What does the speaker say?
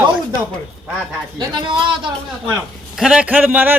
જવું જ ના પડે. વાત સાચી. એટલે તમે આવો તાર, અમે આવો. ખરેખર મારા.